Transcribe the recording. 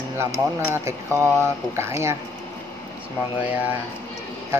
Làm món thịt kho củ cải nha. Mọi người theo.